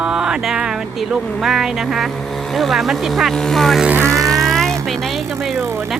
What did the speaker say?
นะมันตีลงไม้นะคะหรือว่ามันติพัดพรหายไปไหนก็ไม่รู้นะ